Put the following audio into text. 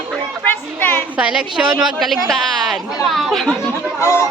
President. Sa eleksyon, huwag kaligtaan.